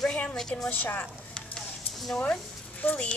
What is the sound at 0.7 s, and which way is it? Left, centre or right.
Speech, left.